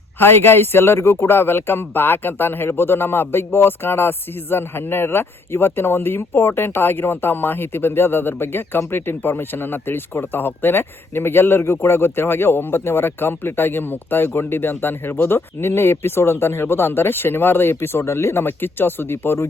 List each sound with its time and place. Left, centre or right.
0.2 s speech: left